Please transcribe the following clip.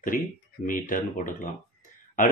3 மீட்டர்னு போட்டுக்கலாம்.